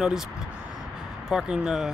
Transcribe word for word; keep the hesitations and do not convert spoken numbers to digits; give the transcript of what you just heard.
Know, these parking uh,